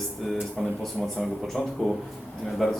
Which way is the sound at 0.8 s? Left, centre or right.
Centre.